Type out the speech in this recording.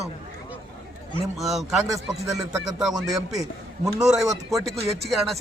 ನಿಮ್ಮ ಕಾಂಗ್ರೆಸ್ ಪಕ್ಷದಲ್ಲಿರ್ತಕ್ಕಂಥ ಒಂದು MP 350 ಕೋಟಿಗೂ ಹೆಚ್ಚಿಗೆ ಹಣ.